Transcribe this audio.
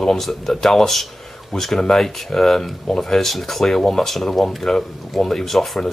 The ones that Dallas was going to make, one of his, and the clear one, that's another one, you know, one that he was offering.